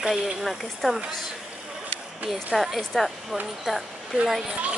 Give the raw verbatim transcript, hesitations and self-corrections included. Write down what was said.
Calle en la que estamos. Y está esta bonita playa.